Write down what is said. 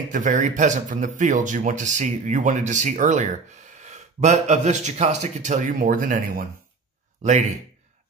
The very peasant from the fields you wanted to see earlier. But of this Jocasta could tell you more than anyone. Lady,